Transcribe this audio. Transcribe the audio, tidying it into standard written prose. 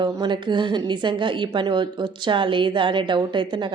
మనకు నిజంగా ఈ పని వచ్చా లేదా అనే డౌట్ అయితే నాకు.